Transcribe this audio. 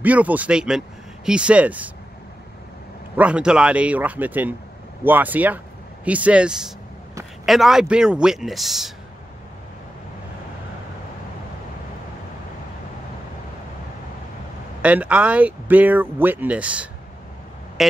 Beautiful statement. He says, Rahmatullahi alayhi, rahmatan wasi'ah. He says, and I bear witness. And I bear witness. And